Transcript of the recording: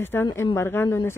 Están embargando en este